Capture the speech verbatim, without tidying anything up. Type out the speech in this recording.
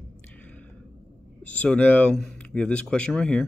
So now we have this question right here.